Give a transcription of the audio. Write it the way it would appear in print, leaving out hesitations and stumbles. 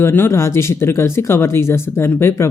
రాజేష్ ఇద్దరు కలిసి కవర్ తీసేస్తారు. దానిపై.